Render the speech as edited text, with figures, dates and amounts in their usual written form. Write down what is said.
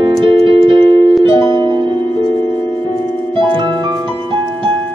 (no speech)